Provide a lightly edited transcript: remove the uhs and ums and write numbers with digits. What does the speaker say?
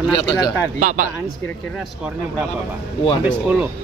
Lihat aja. Tadi, Pak Anies kira-kira skornya berapa, Pak? Waduh. Sampai 10.